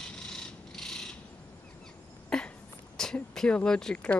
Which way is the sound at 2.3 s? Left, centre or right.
Centre.